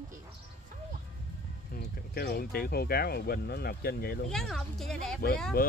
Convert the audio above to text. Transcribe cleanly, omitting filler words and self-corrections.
Cái ruộng chị khô cáo mà bình nó nọc trên vậy luôn. Gắn hộp chị là đẹp rồi đó. Bữa.